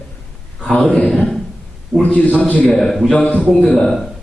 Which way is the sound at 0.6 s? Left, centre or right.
Left.